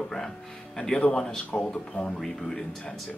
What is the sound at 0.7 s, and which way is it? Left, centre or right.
Speech, centre.